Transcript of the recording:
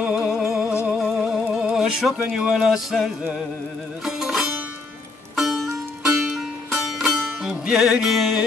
şopênî wela ser de. Bêrî